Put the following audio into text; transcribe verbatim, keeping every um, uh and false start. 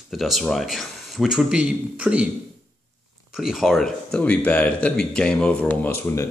the Das Reich, which would be pretty, pretty horrid. That would be bad. That'd be game over almost, wouldn't it?